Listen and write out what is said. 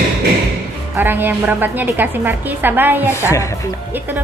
Orang yang berobatnya dikasih markisa bayar ke Apip. Itu.